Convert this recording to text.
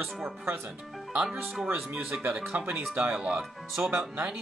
Underscore present. Underscore is music that accompanies dialogue, so about 90